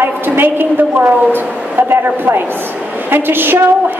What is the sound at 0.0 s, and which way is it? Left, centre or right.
A woman's voice, right.